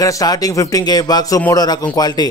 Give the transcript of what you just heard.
ఇక్కడ starting 15 KG box మూడో రకం క్వాలిటీ.